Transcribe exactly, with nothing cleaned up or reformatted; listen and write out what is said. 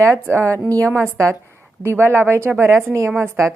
बऱ्याच नियम असतात, दिवा लावायच्या बऱ्याच नियम असतात.